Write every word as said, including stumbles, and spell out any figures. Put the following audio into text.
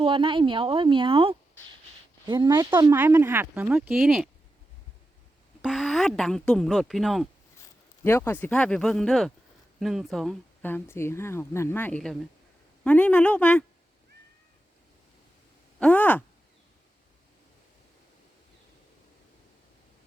ตัวนะไอเหมียวเอ้ยเหมียว เห็นไหมต้นไม้มันหักนะเมื่อกี้นี่ ป้าดดังตุ่มโลดพี่น้อง เดี๋ยวขอสิพาไปเบิ่งเด้อหนึ่งสองสามสี่ห้าหกนั่นมาอีกแล้วไหม มานี่มาลูกมา เออ